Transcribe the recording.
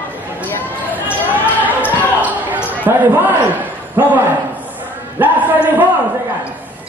35 points. Last 34 seconds.